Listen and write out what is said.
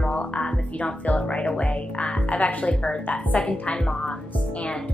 If you don't feel it right away. I've actually heard that second-time moms and